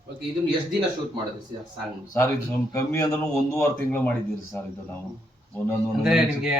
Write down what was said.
Okay, ಇದನ್ನ ಎಷ್ಟು ದಿನ ಶೂಟ್ ಮಾಡಿದ್ರಿ ಸಾಂಗ್? ಸರ್, ಇದು ಸ್ವಲ್ಪ ಕಮ್ಮಿ ಅಂದ್ರೂ 1.5 ತಿಂಗಳು ಮಾಡಿದ್ದೀರಿ ಸರ್ ಇದು ನಾವು ಒಂದೊಂದು ಅಂದ್ರೆ ನಿಮ್ಗೆ.